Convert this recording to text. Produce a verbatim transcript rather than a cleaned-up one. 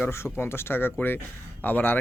এগারোশো পঞ্চাশ টাকা করে। আবার আরেক।